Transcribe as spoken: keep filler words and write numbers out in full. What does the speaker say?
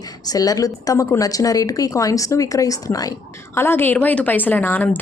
సెల్లర్లు తమకు నచ్చిన రేటుకు ఈ కాయిన్స్ను విక్రయిస్తున్నాయి. అలాగే ఇరవై ఐదు పైసల నాణెం.